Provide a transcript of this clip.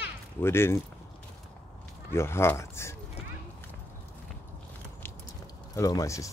Within your heart. Hello, my sister.